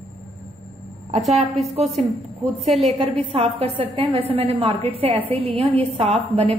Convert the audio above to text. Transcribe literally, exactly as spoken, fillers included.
अच्छा, आप इसको खुद से लेकर भी साफ कर सकते हैं। वैसे मैंने मार्केट से ऐसे ही लिए हैं और ये साफ बने।